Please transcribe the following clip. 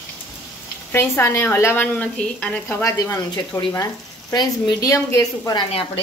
Friends, આને હલાવવાનું નથી, આને થવા દેવાનું છે થોડી વાર. Friends, medium gas ઉપર આને આપણે